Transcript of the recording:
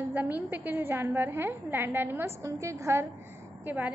ज़मीन पे के जो जानवर हैं, लैंड एनिमल्स, उनके घर के बारे।